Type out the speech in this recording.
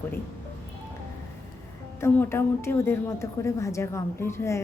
করি। তো মোটামুটি ওদের মতো করে ভাজা কমপ্লিট হয়ে।